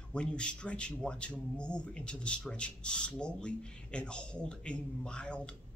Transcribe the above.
When you stretch, you want to move into the stretch slowly and hold a mild